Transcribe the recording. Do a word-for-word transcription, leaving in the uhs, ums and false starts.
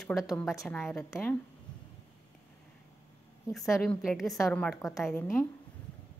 ಕೂಡ ತುಂಬ ಚೆನ್ನಾಗಿರುತ್ತೆ. ಈಗ ಸರ್ವಿಂಗ್ ಪ್ಲೇಟ್ಗೆ ಸರ್ವ್ ಮಾಡ್ಕೋತಾ ಇದ್ದೀನಿ.